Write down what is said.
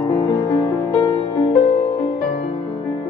(no speech)